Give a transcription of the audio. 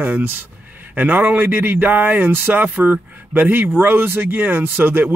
And not only did he die and suffer, but he rose again so that